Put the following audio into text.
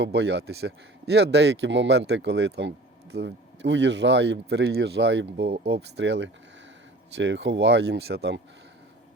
Боятися. Є деякі моменти, коли там уїжджаємо, переїжджаємо, бо обстріли, чи ховаємося там.